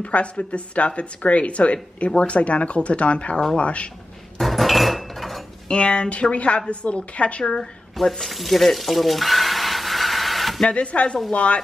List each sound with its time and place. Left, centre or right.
0.0 s speech: left
4.4 s dishes: centre
5.7 s speech: left
8.0 s a sound: centre
10.7 s speech: left